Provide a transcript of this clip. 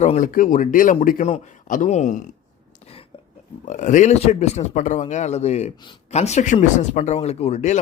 ஒரு டீலை முடிக்கணும், அதுவும் real estate business பண்ணுறவங்க அல்லது கன்ஸ்ட்ரக்ஷன் பிஸ்னஸ் பண்ணுறவங்களுக்கு ஒரு டீலை.